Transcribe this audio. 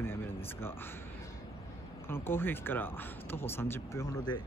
やめるんですが、この甲府駅から徒歩30分ほどで。